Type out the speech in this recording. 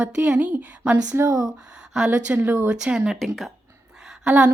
అని మనసులో ఆలోచనలు వచ్చాయన్నట్టు. ఇంకా అలా.